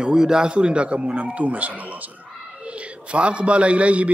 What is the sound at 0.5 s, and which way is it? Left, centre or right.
A man's voice, right.